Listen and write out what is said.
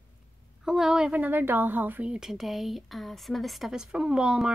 Hello, I have another doll haul for you today. Some of the stuff is from Walmart.